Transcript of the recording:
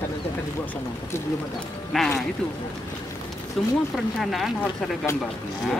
Nanti akan dibuat sana, tapi belum ada. Nah, itu. Semua perencanaan harus ada gambarnya.